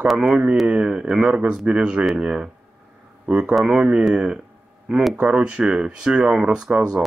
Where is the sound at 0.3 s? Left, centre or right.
Centre.